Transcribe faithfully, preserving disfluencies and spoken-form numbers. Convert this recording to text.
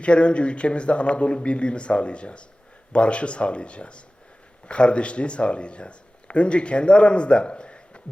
Kere önce ülkemizde Anadolu Birliği'ni sağlayacağız. Barışı sağlayacağız. Kardeşliği sağlayacağız. Önce kendi aramızda.